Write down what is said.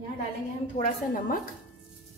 यहाँ डालेंगे हम थोड़ा सा नमक।